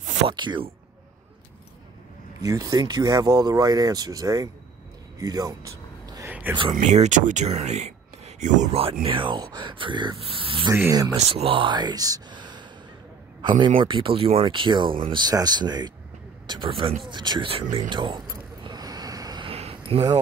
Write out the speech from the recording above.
Fuck you. You think you have all the right answers, eh? You don't. And from here to eternity, you will rot in hell for your vehement lies. How many more people do you want to kill and assassinate to prevent the truth from being told? Well,